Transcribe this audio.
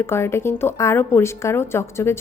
কড়াইটা কিন্তু আরও পরিষ্কার ও চকচকে।